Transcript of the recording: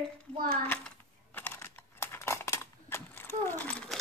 One.